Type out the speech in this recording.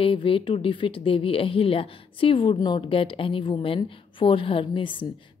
A way to defeat Devi Ahilya. She would not get any woman for her mission.